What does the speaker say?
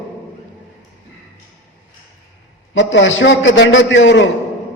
ಮತ್ತು ಅಶೋಕ್ ದಂಡೋತಿ ಅವರು.